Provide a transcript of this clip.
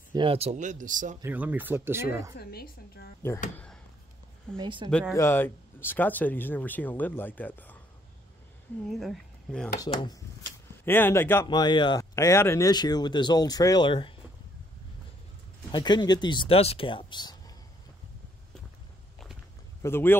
Yeah, it's a lid to something. Here, let me flip this around. It's a mason jar. Here. A mason jar. But Scott said he's never seen a lid like that, though. Me neither. Yeah, so. And I got my, I had an issue with this old trailer. I couldn't get these dust caps for the wheel.